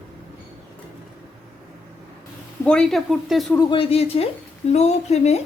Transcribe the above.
বড়িটা ফুটতে শুরু করে দিয়েছে। লো ফ্লেমে।